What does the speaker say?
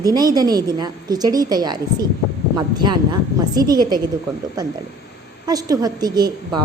15ನೇ ದಿನ ಕಿಚಡಿ ತಯಾರಿಸಿ ಮಧ್ಯಾಹ್ನ ಮಸೀದಿಗೆ ತೆಗೆದುಕೊಂಡು ಬಂದಳು. ಅಷ್ಟು ಹೊತ್ತಿಗೆ.